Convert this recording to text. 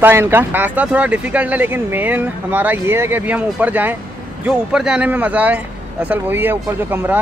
है इनका। रास्ता थोड़ा डिफिकल्ट है, लेकिन मेन हमारा ये है कि अभी हम ऊपर जाएं, जो ऊपर जाने में मज़ा है असल वही है। ऊपर जो कमरा।